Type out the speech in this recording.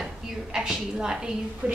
You actually lightly, you put